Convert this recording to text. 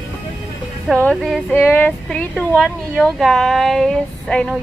So this is 321 Neo, guys. I know.